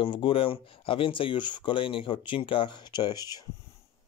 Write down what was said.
W górę, a więcej już w kolejnych odcinkach. Cześć!